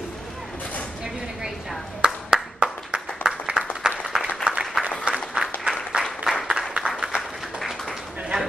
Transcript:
They're doing a great job. And have